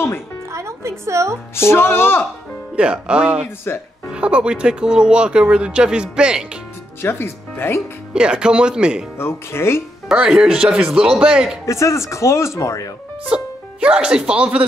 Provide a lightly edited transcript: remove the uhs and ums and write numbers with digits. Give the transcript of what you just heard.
Me. I don't think so. Shut up! Yeah, What do you need to say? How about we take a little walk over to Jeffy's bank? Jeffy's bank? Yeah, come with me. Okay. All right, here's Jeffy's little bank. It says it's closed, Mario. So, you're actually falling for this?